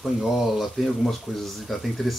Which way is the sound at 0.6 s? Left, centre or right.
Centre.